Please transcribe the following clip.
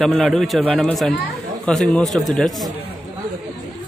Tamil Nadu, which are venomous and causing most of the deaths.